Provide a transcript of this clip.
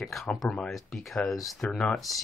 Get compromised because they're not